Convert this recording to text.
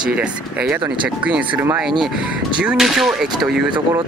です。宿にチェックインする前に十二町駅というところ。